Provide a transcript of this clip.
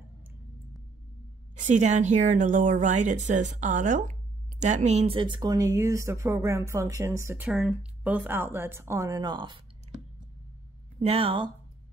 See down here in the lower right, it says auto. That means it's going to use the program functions to turn both outlets on and off. Now,